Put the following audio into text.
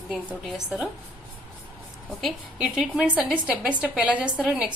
దీంతో చేస్తారు. ఓకే, ఈ ట్రీట్మెంట్స్ అన్ని step by step ఎలా చేస్తారో నెక్స్ట్.